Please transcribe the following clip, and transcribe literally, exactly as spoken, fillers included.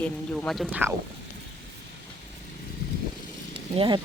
เห็นอยู่มาจนเฒ่า เนี่ยให้